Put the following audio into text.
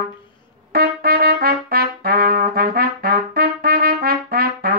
(no speech)